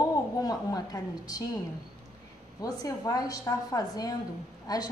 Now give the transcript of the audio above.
Ou uma canetinha, você vai estar fazendo as